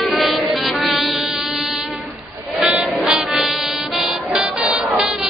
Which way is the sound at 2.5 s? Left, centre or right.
Centre.